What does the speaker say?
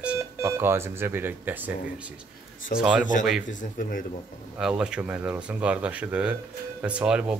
Bax, qazimizə belə dəstək verirsiniz. Sahil Babayev Prezident və Mehriban xanım. Allah köməklər olsun, qardaşıdır və Sahil Babayev.